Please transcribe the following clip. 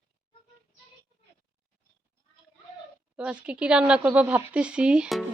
তো আজকে কি রান্না করবো ভাবতেছি।